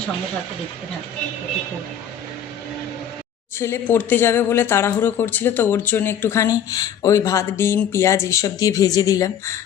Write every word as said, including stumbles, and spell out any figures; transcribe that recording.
সঙ্গে থাকো, দেখতে থাকো কি করি। ছেলে পড়তে যাবে বলে তাড়াহুড়ো করছিল, তো ওর জন্য একটুখানি ওই ভাত, ডিম, পেঁয়াজ এসব দিয়ে ভেজে দিলাম।